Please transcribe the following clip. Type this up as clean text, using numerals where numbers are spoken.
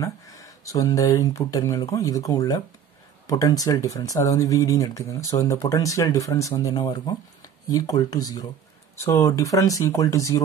So இந்த input டெர்மினலுக்கும் இதுக்கும் உள்ள பொட்டன்ஷியல் டிஃப்ரென்ஸ், அதை வந்து விடின்னு எடுத்துக்கோங்க. ஸோ இந்த பொட்டன்ஷியல் டிஃப்ரென்ஸ் வந்து என்னவாக இருக்கும்? Equal to 0. So difference equal to 0.